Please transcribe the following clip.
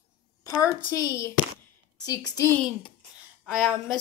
Party 16. I am.